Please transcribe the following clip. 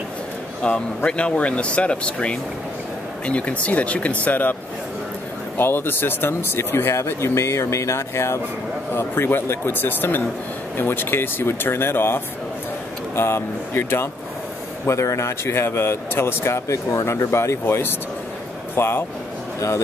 Right now we're in the setup screen, and you can see that you can set up all of the systems. If you have it, you may or may not have a Prewet liquid system, and in which case you would turn that off. Your dump, whether or not you have a telescopic or an underbody hoist, plow.